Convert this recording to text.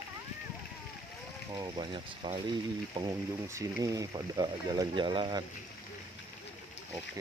Oh, banyak sekali pengunjung sini pada jalan-jalan. Oke.